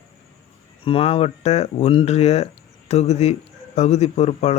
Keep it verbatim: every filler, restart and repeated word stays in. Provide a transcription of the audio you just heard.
மாவட்ட, ஒன்றிய, தொகுதி, பகுதி பொறுப்பாளர்.